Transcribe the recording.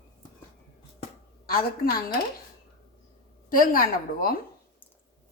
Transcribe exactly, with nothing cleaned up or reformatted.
அதுக்கு நாங்கள் தேங்காய் எண்ணெய் விடுவோம்.